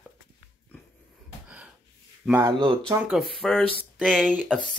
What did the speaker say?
My little chunker first day of